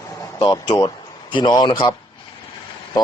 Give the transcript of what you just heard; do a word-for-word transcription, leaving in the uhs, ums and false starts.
ตอบโจทย์พี่น้องนะครับ